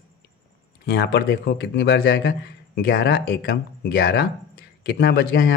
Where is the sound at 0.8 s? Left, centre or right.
Left.